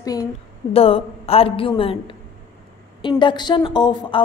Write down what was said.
The argument. Induction of.